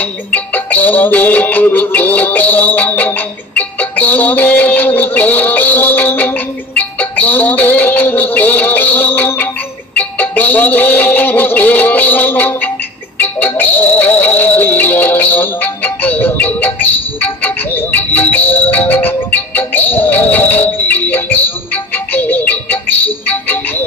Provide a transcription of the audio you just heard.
Vande Purushottam, Vande Purushottam, Vande Purushottam, Vande Purushottam.